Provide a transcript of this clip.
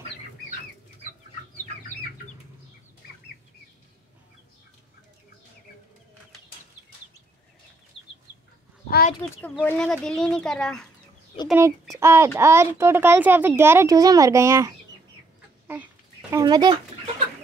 आज कुछ बोलने का दिल ही नहीं कर रहा। इतने आज टोटल कल से अब तक 11 चूज़े मर गए हैं। अहमद।